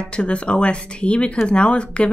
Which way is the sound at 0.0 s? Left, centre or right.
Centre.